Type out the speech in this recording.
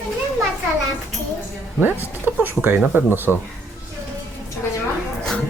Nie ma torebki. No jest, to poszukaj, na pewno są. Czego nie ma?